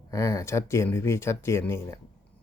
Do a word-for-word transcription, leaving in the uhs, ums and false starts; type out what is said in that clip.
อ่าชัดเจนพี่ๆชัดเจนนี่เนี่ย